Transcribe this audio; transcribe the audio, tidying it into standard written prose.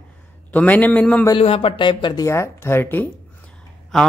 तो मैंने minimum value यहाँ पर टाइप कर दिया है 30।